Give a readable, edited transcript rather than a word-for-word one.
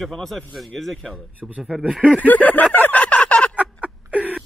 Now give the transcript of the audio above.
Defa nasıl hafifledin gerizekalı? İşte bu sefer de.